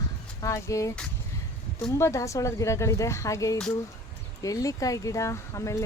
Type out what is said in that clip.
ಹಾಗೆ ತುಂಬ ದಾಸವಾಳದ ಗಿಡಗಳಿದೆ. ಹಾಗೆ ಇದು ಎಳ್ಳಿಕಾಯಿ ಗಿಡ, ಆಮೇಲೆ.